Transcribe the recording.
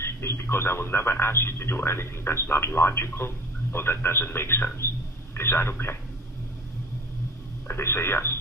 Is because I will never ask you to do anything that's not logical or that doesn't make sense. Is that okay? And they say yes.